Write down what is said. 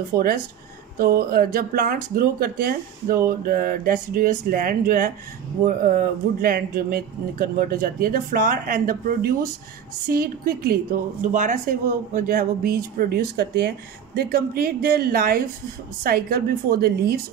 Forest. तो जब plants grow करते हैं तो डेसिडुअस लैंड जो है वो वुड लैंड जो में कन्वर्ट हो जाती है। The flower and the produce seed quickly, तो दोबारा से वो जो है वो बीज प्रोड्यूस करते हैं। They complete their life cycle before the leaves.